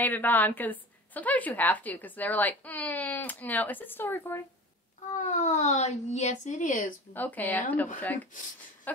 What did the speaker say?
Made it on, because sometimes you have to, because they're like, no, is it still recording? Oh, yes it is. Okay, I have to double check.